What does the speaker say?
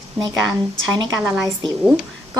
ในการใช้ในการละลายสิว